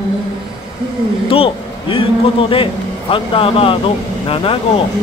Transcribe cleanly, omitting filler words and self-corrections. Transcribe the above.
ということで、サンダーバード7号。